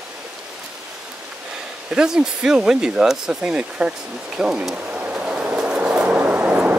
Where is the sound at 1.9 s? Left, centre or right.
Centre.